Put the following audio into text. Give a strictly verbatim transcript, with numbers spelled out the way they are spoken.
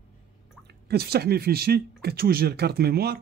كتفتح mes fichiers، كتوجه ل carte mémoire.